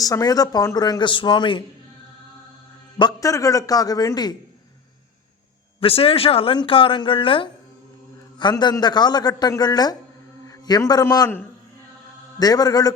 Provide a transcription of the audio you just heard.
சமேத பாண்டுரங்க சுவாமி பக்தர்களுக்காக வேண்டி விசேஷ அலங்காரங்களில் அந்தந்த காலகட்டங்களில் எம்பெருமான் தேவர்களுக்கு.